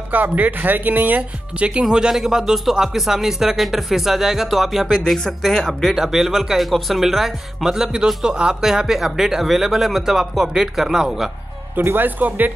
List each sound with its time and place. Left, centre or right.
0.1 s speech: right
1.7 s speech: centre
4.9 s speech: centre
5.9 s speech: centre
11.7 s speech: right